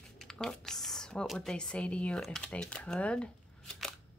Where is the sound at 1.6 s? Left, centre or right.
Centre.